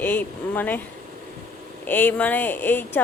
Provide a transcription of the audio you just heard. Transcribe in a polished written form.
এই।